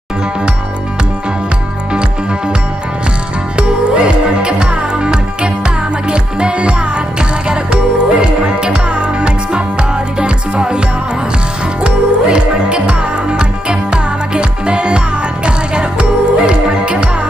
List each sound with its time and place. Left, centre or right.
3.5 s music: right
11.8 s music: right